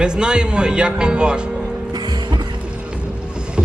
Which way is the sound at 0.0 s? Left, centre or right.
Centre.